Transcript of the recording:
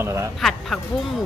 ผัดผักบุ้งหมู